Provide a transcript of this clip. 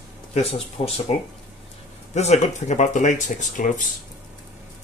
this as possible. This is a good thing about the latex gloves.